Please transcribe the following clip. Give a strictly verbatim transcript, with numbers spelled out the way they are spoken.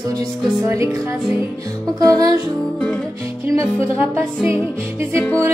Jusqu'au sol écrasé. Encore un jour qu'il me faudra passer les épaules.